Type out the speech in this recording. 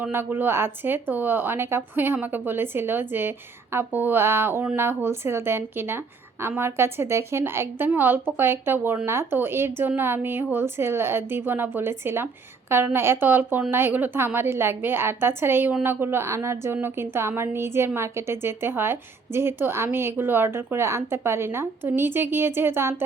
ওড়নাগুলো আছে। তো অনেক আপুই আমাকে বলেছিল যে আপু ওড়না হোলসেল দেন কিনা। আমার কাছে দেখেন একদমই অল্প কয়েকটা ওড়না, তো এর জন্য আমি হোলসেল দিব না বলেছিলাম, কারণ এত অল্প ওড়না এগুলো তো আমারই লাগবে। আর তাছাড়া এই ওড়নাগুলো আনার জন্য কিন্তু আমার নিজের মার্কেটে যেতে হয়, যেহেতু আমি এগুলো অর্ডার করে আনতে পারি না, তো নিজে গিয়ে যেহেতু আনতে